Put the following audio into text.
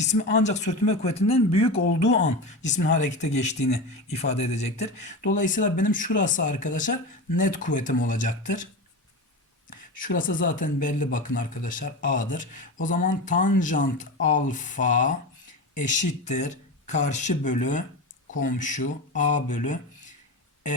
Cismi ancak sürtünme kuvvetinden büyük olduğu an cismin harekete geçtiğini ifade edecektir. Dolayısıyla benim şurası arkadaşlar net kuvvetim olacaktır. Şurası zaten belli, bakın arkadaşlar, A'dır. O zaman tanjant alfa eşittir karşı bölü komşu, A bölü.